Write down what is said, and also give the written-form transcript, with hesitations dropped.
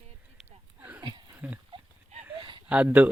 అద్దు.